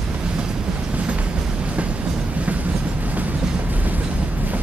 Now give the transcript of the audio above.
(no speech)